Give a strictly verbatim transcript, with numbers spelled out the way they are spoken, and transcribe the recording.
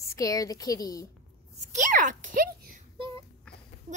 Scare the kitty. Scare a kitty?